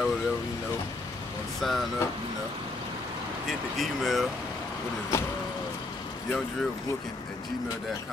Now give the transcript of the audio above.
Whatever, you know, want to sign up, you know, hit the email, what is it, youngdrillbooking@gmail.com.